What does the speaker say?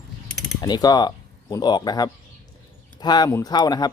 อันนี้ก็หมุนออกนะครับ ถ้าหมุนเข้านะครับ